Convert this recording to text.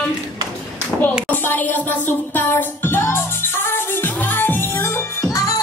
Well, Somebody else my superpowers. No, I be you.